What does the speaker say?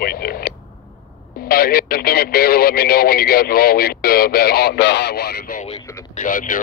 Wait there. All right, yeah, just do me a favor, let me know when you guys are all east, the high water's all east of the 390.